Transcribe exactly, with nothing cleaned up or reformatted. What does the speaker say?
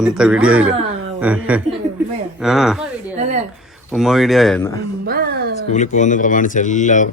ഇന്നത്തെ വീഡിയോയിൽ. ആ, ഉമ്മ വീഡിയോ ആയിരുന്നു. സ്കൂളിൽ പോകുന്ന പ്രമാണിച്ച് എല്ലാവർക്കും.